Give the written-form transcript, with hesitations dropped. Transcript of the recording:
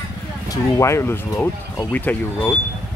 To Wireless Road or Witthayu Road.